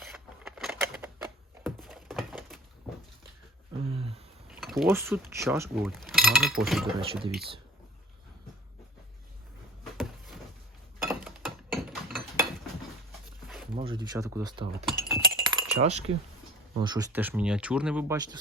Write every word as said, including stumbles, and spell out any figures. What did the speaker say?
М, Посуд, чаш. Ой, гарний посуд, до речі, дивіться. Нема вже, дівчата, куди ставити. Чашки. Воно щось теж мініатюрне, ви бачите.